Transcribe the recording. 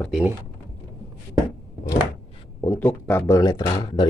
Seperti ini. Untuk kabel netral dari